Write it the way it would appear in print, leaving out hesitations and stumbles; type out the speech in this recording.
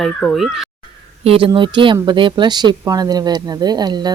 പോയി. 280 പ്ലസ് ഷിപ്പാണ് ഇതിന് വരുന്നത്. എല്ലാ.